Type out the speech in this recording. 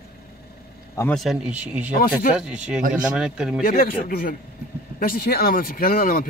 Ama sen işi yapacaksanız işi engellemenin kıymeti yok Ya bir dakika ki. dur. Ben şimdi şeyi anlamadım. Planını anlamadım.